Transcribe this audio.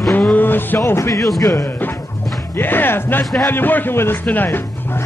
Sure feels good. Yeah, it's nice to have you working with us tonight.